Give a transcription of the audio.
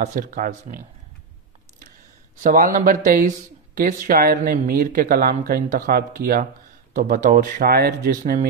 नासिर काज़मी। सवाल नंबर 23, किस शायर ने मीर के कलाम का इंतखाब किया? तो बतौर शायर जिसने।